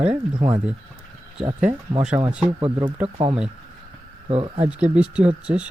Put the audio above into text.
ধোঁয়া দিই, যাতে মশামাছি উপদ্রবটা কমে। তো আজকে বৃষ্টি হচ্ছে।